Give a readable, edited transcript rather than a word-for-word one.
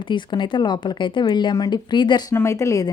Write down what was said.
తీసుకుని అయితే లోపలికైతే వెళ్ళామండి. ఫ్రీ దర్శనం అయితే లేదండి.